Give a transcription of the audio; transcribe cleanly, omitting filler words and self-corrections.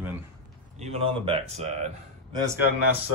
Even on the back side. Then it's got a nice